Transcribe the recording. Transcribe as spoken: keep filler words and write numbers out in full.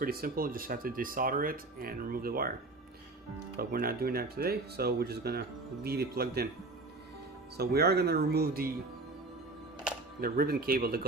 Pretty simple, you just have to desolder it and remove the wire. But we're not doing that today, so we're just gonna leave it plugged in. So we are gonna remove the, the ribbon cable that goes.